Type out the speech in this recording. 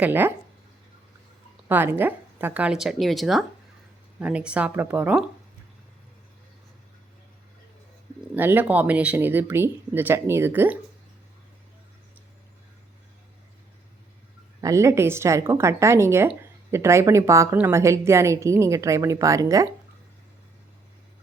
பாருங்கள், தக்காளி சட்னி வச்சு தான் அன்றைக்கி சாப்பிட போகிறோம். நல்ல காம்பினேஷன் இது. இப்படி இந்த சட்னி இதுக்கு நல்ல டேஸ்ட்டாக இருக்கும். கட்டாயம் நீங்கள் இது ட்ரை பண்ணி பார்க்கணும். நம்ம ஹெல்த்தியான இட்லி நீங்கள் ட்ரை பண்ணி பாருங்கள்.